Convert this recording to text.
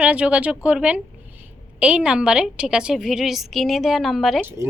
আপনারা যোগাযোগ করবেন এই নাম্বারে, ঠিক আছে, ভিডিওর স্ক্রিনে দেওয়া নাম্বারে। এই।